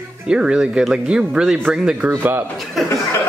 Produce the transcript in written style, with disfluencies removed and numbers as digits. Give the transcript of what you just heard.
You're really good. Like, you really bring the group up.